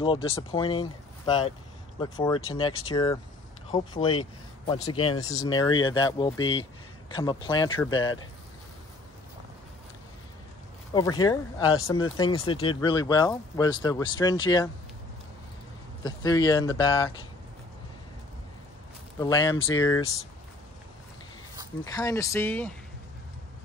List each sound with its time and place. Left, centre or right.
0.0 s speech: centre
10.9 s speech: centre
16.0 s speech: centre
19.1 s speech: centre
21.9 s speech: centre